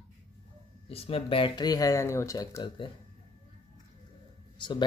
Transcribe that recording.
इसमें बैटरी है या नहीं वो चेक करते हैं। सो।